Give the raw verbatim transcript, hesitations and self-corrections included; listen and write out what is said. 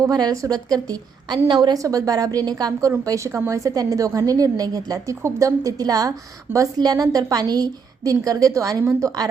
भरायला सुरुवात करते आणि नवऱ्यासोबत बराबरीने काम करून पैसे कमवायचा त्यांनी दोघांनी निर्णय घेतला. ती खूप दमते. तिला बसल्यानंतर पाणी दिनकर देतो आणि म्हणतो.